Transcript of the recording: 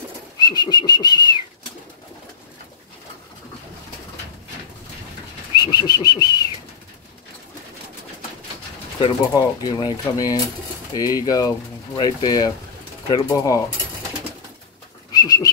Incredible Hulk getting ready to come in. There you go, right there. Incredible Hulk.